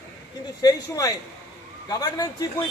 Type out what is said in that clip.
কিন্তু সেই সময় government chief whip.